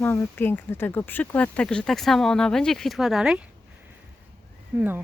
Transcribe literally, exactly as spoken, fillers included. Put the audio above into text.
Mamy piękny tego przykład, także tak samo ona będzie kwitła dalej. No.